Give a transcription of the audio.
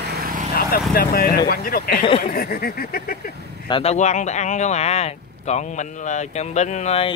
Tao cũng đam mê là quăng với đồ cây các bạn. Tại tao quăng tao ăn cơ mà. Còn mình là bên.